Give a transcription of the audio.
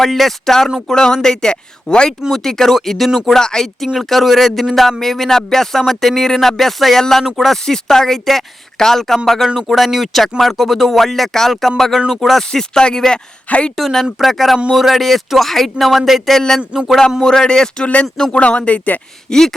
ಒಳ್ಳೆ ಸ್ಟಾರ್ನು ಕೂಡ ಹೊಂದೈತೆ. ವೈಟ್ ಮೂತಿ ಕರು. ಇದನ್ನು ಕೂಡ 5 ತಿಂಗಳ ಕರು ಇರೋದ್ರಿಂದ ಮೇವಿನ ಅಭ್ಯಾಸ ಮತ್ತೆ ನೀರಿನ ಅಭ್ಯಾಸ ಎಲ್ಲಾನು ಕೂಡ ಶಿಸ್ತಾಗೈತೆ. ಕಾಲ್ ಕಂಬಗಳನ್ನು ಕೂಡ ನೀವು ಚೆಕ್ ಮಾಡ್ಕೋಬಹುದು. ಒಳ್ಳೆ ಕಾಲ್ ಕಂಬಗಳನ್ನು ಕೂಡ ಶಿಸ್ತಾಗಿವೆ. ಹೈಟು ನನ್ನ ಪ್ರಕಾರ 3 ಅಡಿಯಷ್ಟು ಹೈಟ್ನ ಹೊಂದೈತೆ. ಲೆಂತ್ನು ಕೂಡ 3 ಅಡಿಯಷ್ಟು ಲೆಂತ್ನು ಕೂಡ ಹೊಂದೈತೆ. ಈ.